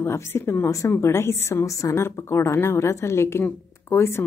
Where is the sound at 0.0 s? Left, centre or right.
Left.